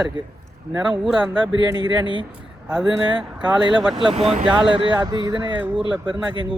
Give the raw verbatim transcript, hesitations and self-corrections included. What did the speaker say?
இருக்குது. இந்நேரம் ஊராக இருந்தால் பிரியாணி கிரியாணி அதுன்னு காலையில் வட்டலப்பம் ஜாலரு அது இதுன்னு ஊரில் பெருநாக்கு எங்கள்.